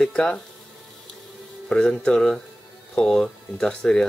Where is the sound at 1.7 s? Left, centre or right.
Centre.